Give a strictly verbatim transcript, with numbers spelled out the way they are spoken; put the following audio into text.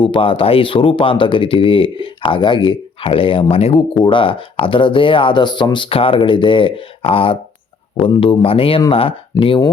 ರೂಪ, ತಾಯಿ ಸ್ವರೂಪ ಅಂತ ಕರಿತೀವಿ. ಹಾಗಾಗಿ ಹಳೆಯ ಮನೆಗೂ ಕೂಡ ಅದರದೇ ಆದ ಸಂಸ್ಕಾರಗಳಿದೆ. ಆ ಒಂದು ಮನೆಯನ್ನು ನೀವು.